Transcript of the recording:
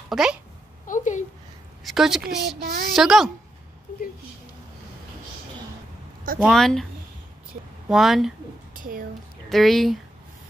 Okay? Okay. Go, Okay, bye. So go. Okay. 1, 1, 2, 3.